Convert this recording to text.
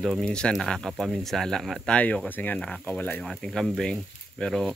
Though minsan nakakapaminsala nga tayo kasi nga nakakawala yung ating kambing. Pero